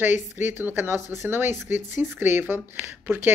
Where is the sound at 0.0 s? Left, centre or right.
Right.